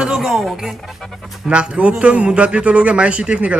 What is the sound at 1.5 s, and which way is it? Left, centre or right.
A man's voice, right.